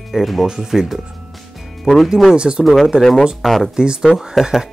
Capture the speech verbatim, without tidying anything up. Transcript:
Hermosos filtros. Por último, en sexto lugar tenemos a Artisto.